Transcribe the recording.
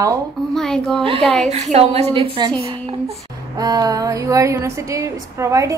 Oh my god, guys, So much difference. Change. Your university is providing.